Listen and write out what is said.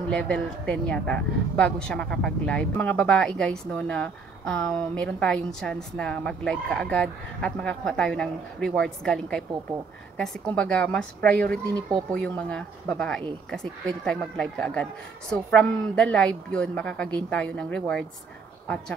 Level 10 yata bago siya makapag-live. Mga babae guys, no, na meron tayong chance na mag-live kaagad at makakuha tayo ng rewards galing kay Poppo. Kasi kumbaga mas priority ni Poppo yung mga babae kasi pwede tayong mag-live kaagad. So from the live yun, makakagain tayo ng rewards at